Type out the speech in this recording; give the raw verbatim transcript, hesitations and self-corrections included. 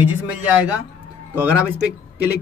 Images मिल जाएगा। तो अगर आप इस पर क्लिक।